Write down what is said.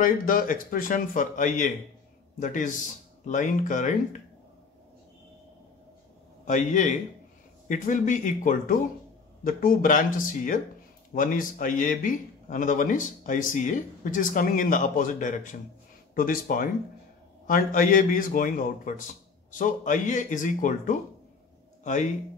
Write the expression for IA, that is line current IA, it will be equal to the two branches here. One is IAB, another one is ICA, which is coming in the opposite direction to this point, and IAB is going outwards. So IA is equal to